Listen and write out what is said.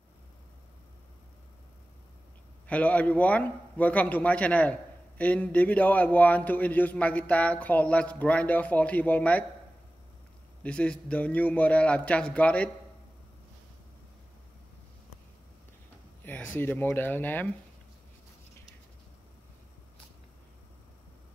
Hello everyone, welcome to my channel. In the video I want to introduce my guitar called Cordless Grinder 40 Volt Max. This is the new model, I've just got it. Yeah, see the model name.